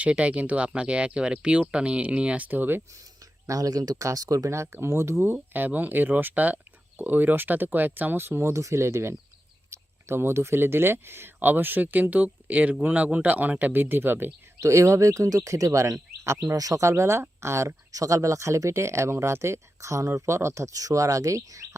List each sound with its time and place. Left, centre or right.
0.0 s speech: centre
3.4 s speech: right
5.2 s speech: right
14.6 s speech: right
16.6 s speech: right
17.9 s speech: right